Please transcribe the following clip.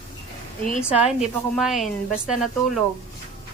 Yung isa, hindi pa kumain. Basta natulog.